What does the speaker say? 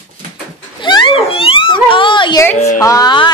Oh, you're tall.